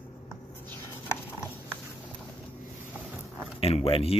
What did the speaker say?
And when he